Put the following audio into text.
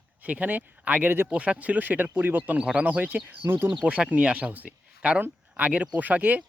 সেখানে আগের যে পোশাক ছিল সেটার পরিবর্তন ঘটানো হয়েছে, নতুন পোশাক নিয়ে আসা হয়েছে। কারণ আগের পোশাকে